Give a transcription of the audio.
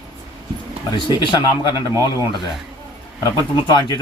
మరి శ్రీకృష్ణ నామకరణం అంటే మామూలుగా ఉంటుంది. ప్రపంచం మొత్తం ఆయన చేతిలో.